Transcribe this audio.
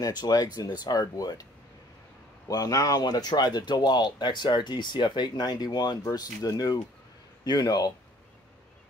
Inch legs in this hardwood. Well, now I want to try the DeWalt XRD CF891 versus the new, you know,